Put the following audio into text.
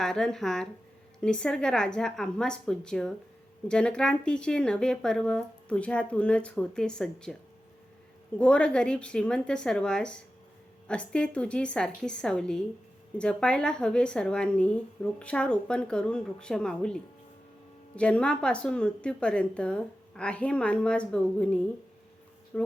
तारणहार निसर्गराजा आम्हास पूज्य, जनक्रांतीचे नवे पर्व तुझ्यातूनच होते सज्ज. गोरगरीब श्रीमंत सर्वांस असते तुझी सारखीच सावली, जपायला हवे सर्वांनी वृक्षारोपण करून वृक्षमाऊली. जन्मापासून मृत्यूपर्यंत आहे मानवास बहुगुणी.